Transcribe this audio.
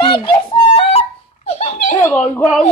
Here go, girl.